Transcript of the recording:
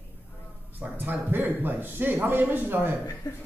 It's like a Tyler Perry play. Shit, how many admissions y'all have?